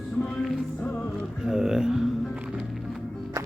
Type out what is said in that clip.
Evet.